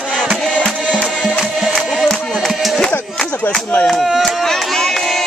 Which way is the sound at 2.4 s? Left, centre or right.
Centre.